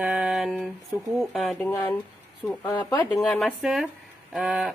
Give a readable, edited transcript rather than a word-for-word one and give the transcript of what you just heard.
Suhu, dengan masa.